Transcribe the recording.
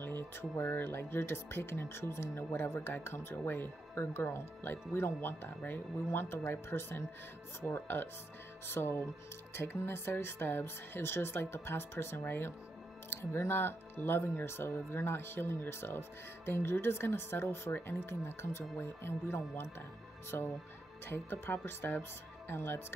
To where like you're just picking and choosing whatever guy comes your way or girl. Like, we don't want that, right? We want the right person for us. So take the necessary steps. It's just like the past person, right? If you're not loving yourself, if you're not healing yourself, then you're just going to settle for anything that comes your way, and we don't want that. So take the proper steps and let's go.